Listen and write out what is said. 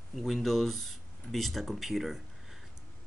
Windows Vista computer.